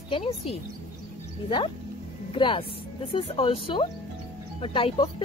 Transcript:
Can you see? These are grass. This is also a type of